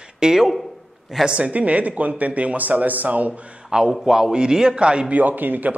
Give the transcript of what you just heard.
Eu, recentemente, quando tentei uma seleção ao qual iria cair bioquímica